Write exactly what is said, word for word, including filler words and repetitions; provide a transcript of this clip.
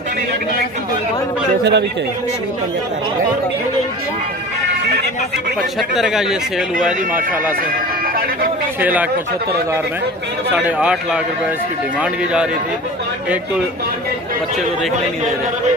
चोखे का भी क्या? पचहत्तर का ये सेल हुआ है जी माशाल्लाह से, छः लाख पचहत्तर हज़ार में साढ़े आठ लाख रुपए इसकी डिमांड की जा रही थी। एक तो बच्चे को देखने नहीं दे रहे।